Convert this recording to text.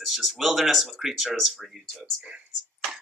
It's just wilderness with creatures for you to experience.